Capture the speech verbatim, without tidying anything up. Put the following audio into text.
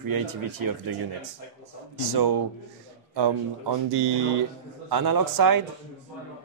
Creativity of the unit. So um, on the analog side,